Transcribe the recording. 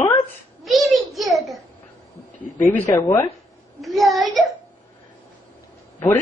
What? Baby blood. Baby's got what? Blood. What?